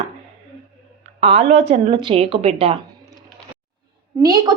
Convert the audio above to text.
ఆలోచనలు చేయకు బిడ్డ. నీకు.